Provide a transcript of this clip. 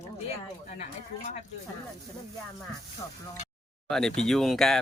อันนี้พี่ยุงแก